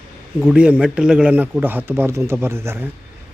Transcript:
ಗುಡಿಯ ಮೆಟ್ಟಲುಗಳನ್ನು ಕೂಡ ಹತ್ತಬಾರ್ದು ಅಂತ ಬರೆದಿದ್ದಾರೆ.